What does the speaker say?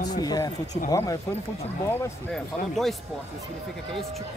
Se é futebol, mas foi no futebol, vai ser. É, falou do esporte, significa que é esse tipo.